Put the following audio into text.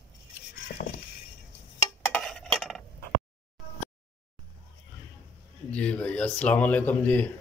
जी भाई, अस्सलाम वालेकुम जी।